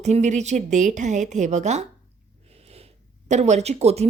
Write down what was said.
कोथिंबिरीचे देठ आहेत हे बघा. तर वरची कोथिंबीर.